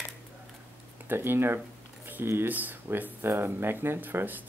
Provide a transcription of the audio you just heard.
the inner piece with the magnet first.